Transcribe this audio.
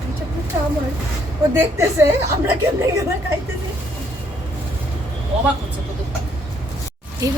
আমার ও দেখতেছে আমরা কেমনে গেলা খাইতেছি। অবাক হচ্ছে তোদের।